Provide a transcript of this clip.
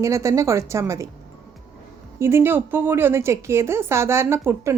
ഇങ്ങനെ തന്നെ കുഴച്ചാൽ മതി. ഇതിന്റെ ഉപ്പ് കൂടി ഒന്ന് ചെക്ക് ചെയ്ത് സാധാരണ പുട്ട്.